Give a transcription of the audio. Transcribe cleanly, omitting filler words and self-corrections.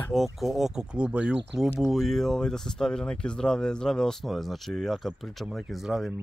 Oko kluba i u klubu i, ovaj, da se stavi na neke zdrave, zdrave osnove. Znači, ja kad pričam o nekim zdravim